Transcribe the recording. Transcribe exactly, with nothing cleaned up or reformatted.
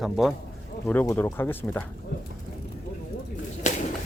한번 노려보도록 하겠습니다.